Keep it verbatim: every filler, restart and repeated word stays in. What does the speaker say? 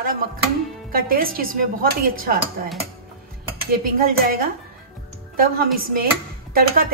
हमारा मक्खन का टेस्ट इसमें बहुत ही अच्छा आता है। ये पिघल जाएगा तब हम इसमें तड़का।